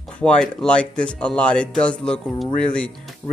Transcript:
quite like this a lot. It does look really,